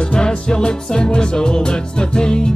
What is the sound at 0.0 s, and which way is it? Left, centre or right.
Music, left.